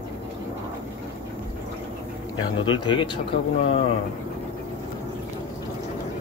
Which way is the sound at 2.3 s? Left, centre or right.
Centre.